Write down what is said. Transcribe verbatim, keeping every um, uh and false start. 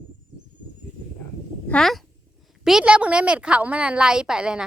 ฮะ ปิดแล้วเบิ่งในเม็ดเขามันนั่นไหลไปเลยนะ